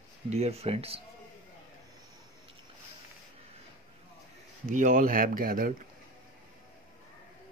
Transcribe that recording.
Dear friends, we all have gathered.